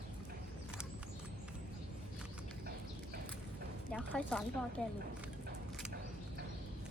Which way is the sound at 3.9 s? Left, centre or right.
Centre.